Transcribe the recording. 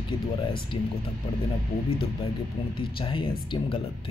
के द्वारा एसडीएम को थप्पड़ देना वो भी दुर्भाग्यपूर्ण थी, चाहे एसडीएम गलत थे।